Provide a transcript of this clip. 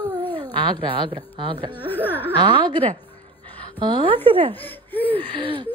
Agra Agra Agra Agra Agra.